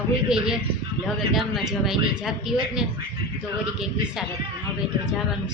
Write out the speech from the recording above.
હોઈ ગઈ છે, એટલે હવે ગામમાં જવાય નહીં. જાગતી હોત ને તો વળી કંઈક વિચારત, પણ હવે તો જવાનું.